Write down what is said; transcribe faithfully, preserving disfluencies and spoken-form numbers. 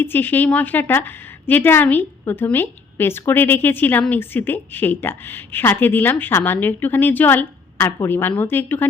দিচ্ছি সেই মশলাটা যেটা আমি প্রথমে পেস্ট করে রেখেছিলাম মিক্সিতে সেইটা। সাথে দিলাম সামান্য একটুখানি জল আর পরিমাণ মতো একটুখানি।